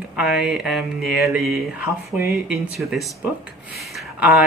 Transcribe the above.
I am nearly halfway into this book.